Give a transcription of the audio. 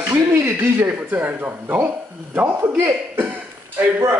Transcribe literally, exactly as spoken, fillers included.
We need a D J for Terrence Jordan. Don't, don't forget. Hey, bro.